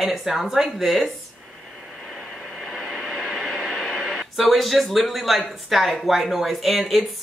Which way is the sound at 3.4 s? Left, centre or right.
Centre.